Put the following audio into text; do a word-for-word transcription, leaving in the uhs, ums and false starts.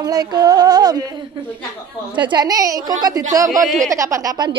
Assalamualaikum. Jajane iku kok didol kok duwite kapan-kapan.